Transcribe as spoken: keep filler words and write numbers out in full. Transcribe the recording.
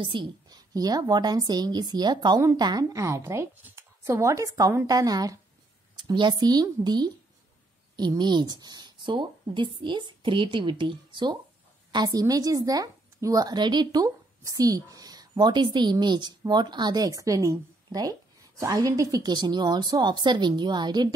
See here what I am saying is here count and add, right? So what is count and add? We are seeing the image. So this is creativity. So as image is there, you are ready to see what is the image, what are they explaining, right? So identification, you are also observing, you are identifying.